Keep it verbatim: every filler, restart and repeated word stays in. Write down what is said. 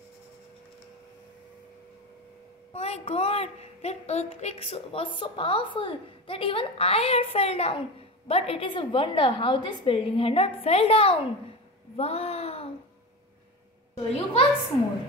My God, that earthquake so, was so powerful that even I had fell down. But it is a wonder how this building had not fell down. Wow! Show you once more.